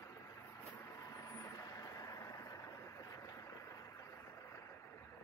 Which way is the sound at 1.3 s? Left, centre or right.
Left.